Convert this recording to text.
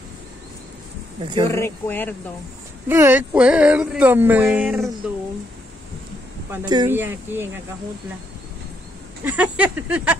Yo recuerdo. Recuérdame. Recuerdo cuando vivía aquí en Acajutla.